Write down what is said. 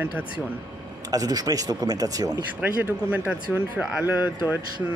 Dokumentation. Also du sprichst Dokumentation? Ich spreche Dokumentation für alle deutschen